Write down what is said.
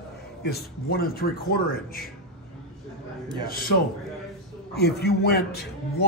is 1 3/4 inch. Yeah. So if you went